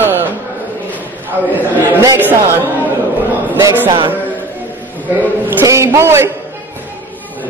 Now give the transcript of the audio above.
Next time. Next time. Team boy.